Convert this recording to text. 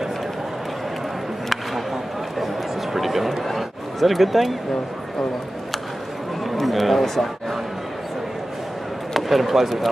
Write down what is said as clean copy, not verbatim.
That's a pretty good one. Is that a good thing? No, I don't know. No. That implies that.